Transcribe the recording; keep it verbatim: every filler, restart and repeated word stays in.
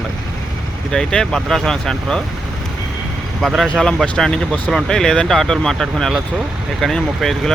ఇదైతే Bhadrachalam centre. Bhadrachalam bus stand నుంచి బస్సులు ఉంటాయి, లేదంటే ఆటోలు మాట్లాడుకుని వెళ్ళొచ్చు. ఇక్కడ నుంచి ముప్పై ఐదు కిలో.